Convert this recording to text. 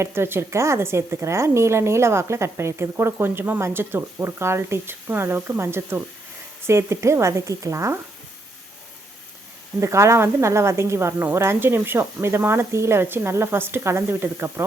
எடுத்து வச்சுருக்கேன், அதை சேர்த்துக்கிறேன். நீள நீள வாக்கில் கட் பண்ணியிருக்கேன். இது கூட கொஞ்சமாக மஞ்சத்தூள், ஒரு 1/4 டீஸ்பூன் அளவுக்கு மஞ்சத்தூள் சேர்த்துட்டு வதக்கிக்கலாம். இந்த காளான் வந்து நல்லா வதங்கி வரணும். ஒரு 5 நிமிஷம் மிதமான தீயில வச்சு நல்லா ஃபஸ்ட்டு கலந்து விட்டதுக்கப்புறம்.